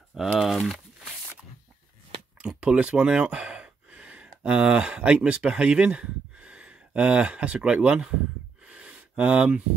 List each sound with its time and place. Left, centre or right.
0.4 s speech: centre
2.4 s speech: centre
8.6 s a sound: right